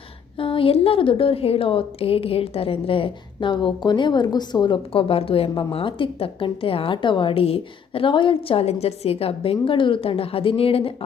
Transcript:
ಎಲ್ಲರೂ ದೊಡ್ಡವರು ಹೇಗೆ ಹೇಳ್ತಾರೆ ಅಂದರೆ, ನಾವು ಕೊನೆವರೆಗೂ ಸೋಲು ಒಪ್ಕೋಬಾರ್ದು ಎಂಬ ಮಾತಿಗೆ ತಕ್ಕಂತೆ ಆಟವಾಡಿ ರಾಯಲ್ ಚಾಲೆಂಜರ್ಸ್ ಈಗ ಬೆಂಗಳೂರು ತಂಡ 17ನೇ.